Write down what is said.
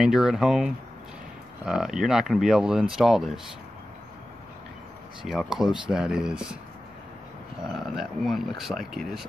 Grinder at home, you're not going to be able to install this. See how close that is. That one looks like it is